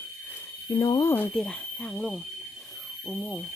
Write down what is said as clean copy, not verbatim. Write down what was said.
พี่น้องติล่ะทางลง อุโมงค์